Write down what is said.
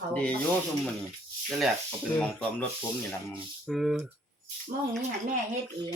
ดีอยู่ซุมมื้อนี้แต่แรกก็เป็นหม่องซ่อมรถผมนี่ล่ะหม่อง เออ มองนี้หันแม่เฮ็ดเอง